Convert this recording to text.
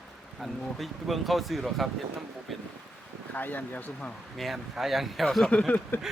อันไปเบิ่งเข้าซื้อหรอกครับเฮ็ดนำบ่เป็น ขายอย่างเดียวซุมเฮา แม่นขายอย่างเดียวครับ